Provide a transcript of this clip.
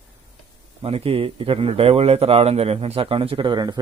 మనకి ఇక్కడ రెండు డయోడ్లు అయితే రావడం జరిగింది ఫ్రెండ్స్. అక్కడ నుంచి ఇక్కడ 2